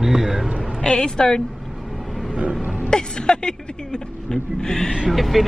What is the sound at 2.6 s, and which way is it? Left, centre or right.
Music, right.